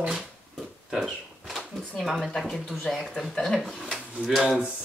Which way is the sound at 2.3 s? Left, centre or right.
Centre.